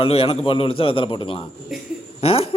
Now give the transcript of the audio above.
எனக்கு பல்லு வலிச்சா வெத்தலை போட்டுக்கலாம். ஆ?